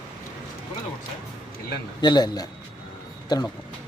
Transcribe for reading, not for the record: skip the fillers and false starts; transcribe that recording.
L L. L. Ternokko.